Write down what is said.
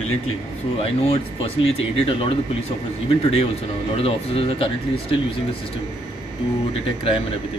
Brilliantly. So I know it's personally it's aided a lot of the police officers. Even today also now, a lot of the officers are currently still using the system to detect crime and everything.